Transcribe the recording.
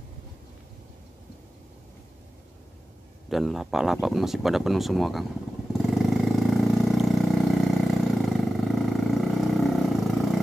Dan lapak-lapak pun masih pada penuh semua Kang.